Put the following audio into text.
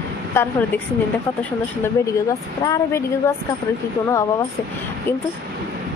তারপরে দেখছি যে কত সুন্দর সুন্দর বেডিকে গাছ কাপড়। আরে বেডিকে গাছ কাপড়ের কি কোনো অভাব আছে? কিন্তু।